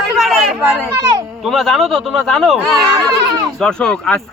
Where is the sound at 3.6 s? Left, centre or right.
Centre.